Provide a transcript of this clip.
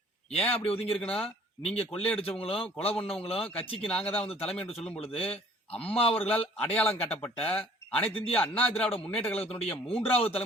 ஏன் அப்படி ஒதுங்கி இருக்குன்னா, நீங்க கொள்ளையடிச்சவங்களும் கொலை பண்ணவங்களும் கட்சிக்கு நாங்க தான் வந்து தலைமை என்று சொல்லும் பொழுது அம்மா அவர்களால் அடையாளம் காட்டப்பட்ட அனைத்து இந்திய அண்ணா திராவிட முன்னேற்ற கழகத்தினுடைய மூன்றாவது தலைமுறை.